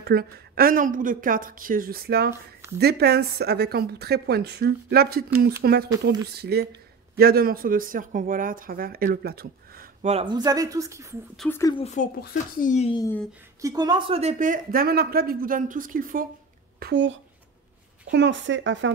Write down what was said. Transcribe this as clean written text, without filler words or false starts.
Un embout de 4 qui est juste là, des pinces avec un bout très pointu, la petite mousse pour mettre autour du stylet, il y a deux morceaux de cire qu'on voit là à travers et le plateau. Voilà, vous avez tout ce qu'il vous faut. Pour ceux qui commencent le DP, Diamond Art Club, il vous donne tout ce qu'il faut pour commencer à faire.